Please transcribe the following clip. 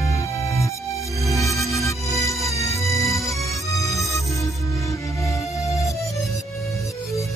(no speech)